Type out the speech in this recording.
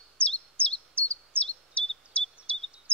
(no speech)